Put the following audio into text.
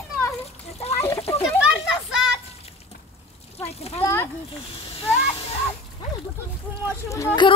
Ноги. Давай, тепер назад. Давай, тепер Так. Так. Тут поможемо.